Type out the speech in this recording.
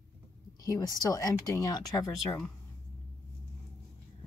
He was still emptying out Trevor's room.